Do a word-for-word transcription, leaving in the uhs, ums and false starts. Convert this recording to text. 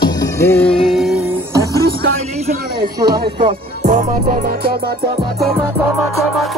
É freestyle, hein, Zona Leste, a resposta. Toma, toma, toma, toma, toma, toma, toma.